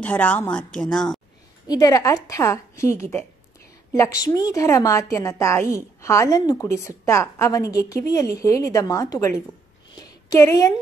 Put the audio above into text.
ಧರಾಮಾತ್ಯನ. ಇದರ ಅರ್ಥ ಹೀಗಿದೆ. ಲಕ್ಷ್ಮೀಧರ ಮಾತ್ಯನ ತಾಯಿ ಹಾಲನ್ನು ಕುಡಿಸುತ್ತಾ ಅವನಿಗೆ ಕಿವಿಯಲ್ಲಿ ಹೇಳಿದ ಮಾತುಗಳಿವು. ಕೆರೆಯನ್ನು.